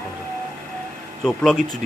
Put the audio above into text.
So plug it to the